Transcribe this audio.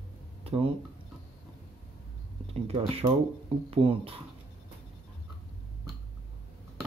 Então, tem que achar o ponto.